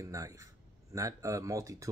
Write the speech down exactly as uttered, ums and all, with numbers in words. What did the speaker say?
Knife, not a multi-tool.